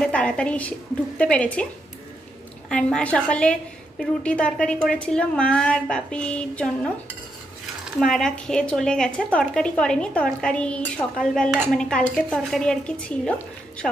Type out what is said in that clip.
তাড়াতাড়ি ঢুকতে পেরেছি। আর মা সকালে রুটি তরকারি করেছিল মা আর বাপির জন্য, মারা খেয়ে চলে গেছে, তরকারি করেনি। তরকারি সকালবেলা মানে কালকের তরকারি আর কি ছিল।